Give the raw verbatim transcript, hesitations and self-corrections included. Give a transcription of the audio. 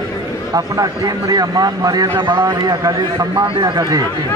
अपना टीम रिया मान मर्यादा बढ़ा रिया काजी, सम्मान रिया काजी।